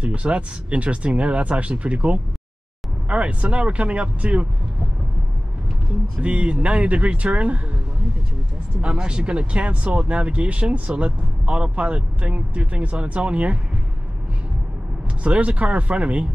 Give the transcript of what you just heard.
So that's interesting there. That's actually pretty cool. All right, so now we're coming up to the 90-degree turn. I'm actually going to cancel navigation, so let autopilot thing do things on its own here. So there's a car in front of me.